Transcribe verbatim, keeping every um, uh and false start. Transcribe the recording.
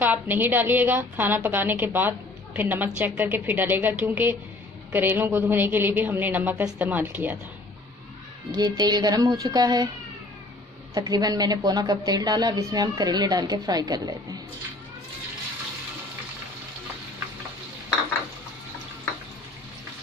आप नहीं डालिएगा, खाना पकाने के बाद फिर नमक चेक करके फिर डालेगा, क्योंकि करेलों को धोने के लिए भी हमने नमक का इस्तेमाल किया था। ये तेल गर्म हो चुका है, तकरीबन मैंने पौना कप तेल डाला। अब इसमें हम करेले डाल के फ्राई कर लेते हैं।